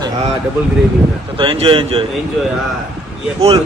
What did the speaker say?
હા, double gravy. તો enjoy enjoy. Enjoy, હા. ફૂલ.